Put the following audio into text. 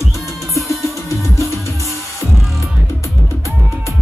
(no speech)